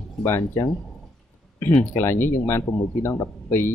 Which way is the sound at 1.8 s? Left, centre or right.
Left.